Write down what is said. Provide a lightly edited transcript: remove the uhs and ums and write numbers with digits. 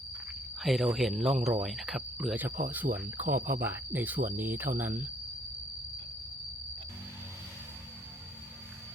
ให้เราเห็นร่องรอยนะครับ เหลือเฉพาะส่วนข้อพระบาทในส่วนนี้เท่านั้น